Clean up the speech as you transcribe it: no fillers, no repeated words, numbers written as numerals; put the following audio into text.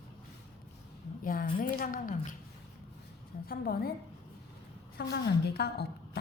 양의 상관관계. 자, 3번은 상관관계가 없다.